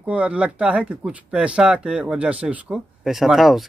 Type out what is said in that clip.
को लगता है कि कुछ पैसा के वजह से उसको पैसा था।